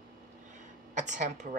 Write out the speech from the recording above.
A temporary.